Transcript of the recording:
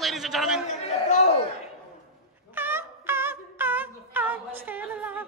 Ladies and gentlemen. Let's go. Staying alive.